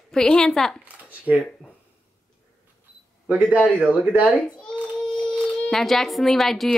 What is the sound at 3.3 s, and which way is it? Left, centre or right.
Speech, right.